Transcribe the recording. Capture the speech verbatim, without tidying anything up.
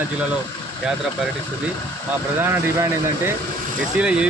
జిల్లాలో యాత్ర పర్యటిస్తుంది. మా ప్రధాన డిమాండ్ ఏంటంటే ఎస్సీల ఏ.